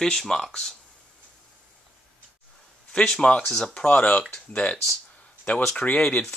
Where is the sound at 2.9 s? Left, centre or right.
Centre.